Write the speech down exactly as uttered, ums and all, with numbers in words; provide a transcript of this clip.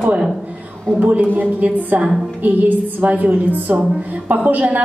У боли нет лица, и есть свое лицо, похожее на